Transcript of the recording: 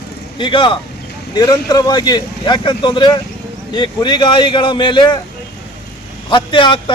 ಈಗ ನಿರಂತರವಾಗಿ ಯಾಕಂತಂದ್ರೆ ಈ ಕುರಿಗಾಯಿಗಳ ಮೇಲೆ ಹತ್ಯೆ ಆಗ್ತಾ.